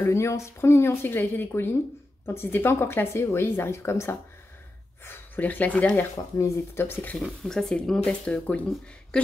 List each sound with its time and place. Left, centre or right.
0.0 s speech: left
6.3 s speech: left
7.2 s speech: centre